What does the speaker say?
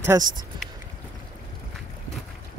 Test.